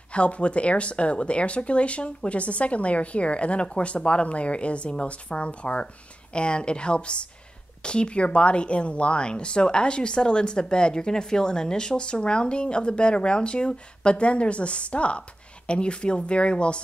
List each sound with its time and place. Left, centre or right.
0.1 s speech: left
6.3 s speech: left